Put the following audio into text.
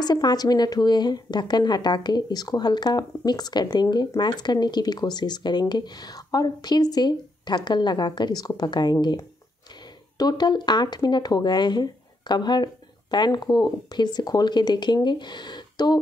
से 5 मिनट हुए हैं, ढक्कन हटा के इसको हल्का मिक्स कर देंगे, मैश करने की भी कोशिश करेंगे और फिर से ढक्कन लगाकर इसको पकाएंगे। टोटल 8 मिनट हो गए हैं। कवर पैन को फिर से खोल के देखेंगे तो।